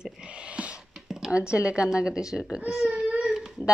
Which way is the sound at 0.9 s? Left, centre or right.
Centre.